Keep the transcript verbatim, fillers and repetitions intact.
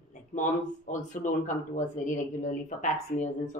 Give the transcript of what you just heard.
Like moms also don't come to us very regularly for pap smears and so.